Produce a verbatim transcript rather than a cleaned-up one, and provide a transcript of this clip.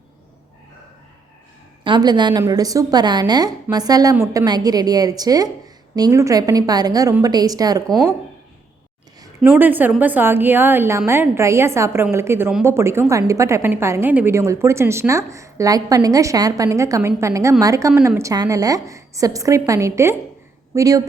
அவ்வளோதான், நம்மளோட சூப்பரான மசாலா முட்டை மேகி ரெடி ஆயிடுச்சு. நீங்களும் ட்ரை பண்ணி பாருங்கள், ரொம்ப டேஸ்ட்டாக இருக்கும். நூடுல்ஸை ரொம்ப சாகியாக இல்லாமல் ட்ரையாக சாப்பிட்றவங்களுக்கு இது ரொம்ப பிடிக்கும். கண்டிப்பாக ட்ரை பண்ணி பாருங்கள். இந்த வீடியோ உங்களுக்கு பிடிச்சிருந்துச்சுன்னா லைக் பண்ணுங்கள், ஷேர் பண்ணுங்கள், கமெண்ட் பண்ணுங்கள். மறக்காமல் நம்ம சேனலை சப்ஸ்கிரைப் பண்ணிவிட்டு வீடியோ.